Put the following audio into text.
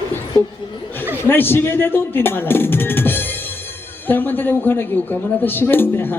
नाही, शिव्या द्या दोन तीन मला. त्या म्हणतात उखाणा घेऊ का? मला आता शिव्याच द्या. हा.